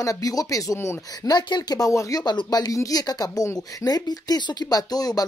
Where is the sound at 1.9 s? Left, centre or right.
Left.